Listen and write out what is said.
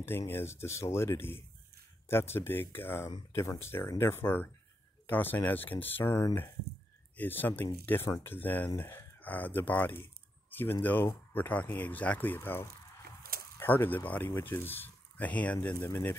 Thing is the solidity. That's a big difference there. And therefore, Dasein as concern is something different than the body, even though we're talking exactly about part of the body, which is a hand and the manipulation.